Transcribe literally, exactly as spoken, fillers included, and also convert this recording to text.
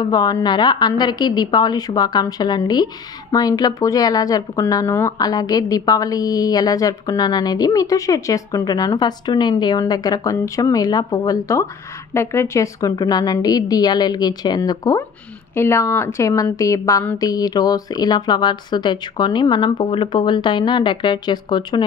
బాగున్నారా? అందరికీ దీపావళి శుభాకాంక్షలు అండి. మా ఇంట్లో పూజ ఎలా జరుపుకున్నాను, అలాగే దీపావళి ఎలా జరుపుకున్నాను అనేది మీతో షేర్ చేసుకుంటున్నాను. ఫస్ట్ నేను దేవుని దగ్గర కొంచెం ఇలా పువ్వులతో డెకరేట్ చేసుకుంటున్నానండి, దియాలు వెలిగించేందుకు. ఇలా చేమంతి, బంతి, రోజ్ ఇలా ఫ్లవర్స్ తెచ్చుకొని మనం పువ్వులు పువ్వులతో అయినా డెకరేట్ చేసుకోవచ్చు.